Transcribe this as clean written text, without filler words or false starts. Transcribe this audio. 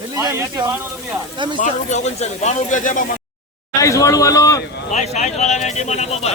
ભાઈ, 92 રૂપિયા. 92 રૂપિયા, 39, 92 રૂપિયા છે. સાઈઝ વાળું હાલો. ભાઈ, સાઈઝ વાળાને ડિમાન્ડ આપો ભાઈ.